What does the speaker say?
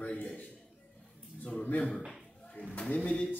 Radiation. So remember, we're limited.